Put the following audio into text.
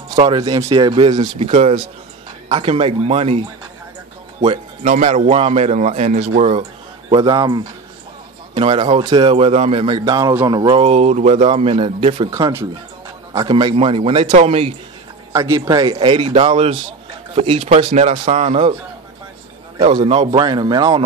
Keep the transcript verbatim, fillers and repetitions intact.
Started as the M C A business because I can make money where, no matter where I'm at in, in this world, whether I'm, you know, at a hotel, whether I'm at McDonald's on the road, whether I'm in a different country, I can make money. When they told me I get paid eighty dollars for each person that I sign up, that was a no-brainer, man. I don't know.